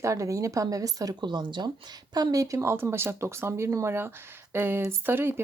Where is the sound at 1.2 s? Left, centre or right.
Right.